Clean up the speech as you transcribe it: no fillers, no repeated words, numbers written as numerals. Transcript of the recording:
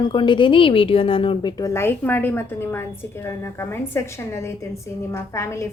ಅಂದ್ಕೊಂಡಿದ್ದೀನಿ. ಈ ವಿಡಿಯೋನ ನೋಡಿಬಿಟ್ಟು ಲೈಕ್ ಮಾಡಿ ಮತ್ತು ನಿಮ್ಮ ಅನಿಸಿಕೆಗಳನ್ನು ಕಮೆಂಟ್ ಸೆಕ್ಷನ್ನಲ್ಲಿ ತಿಳಿಸಿ. ನಿಮ್ಮ ಫ್ಯಾಮಿಲಿ.